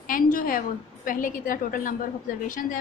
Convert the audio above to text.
N जो है वो पहले की तरह total number of observation है।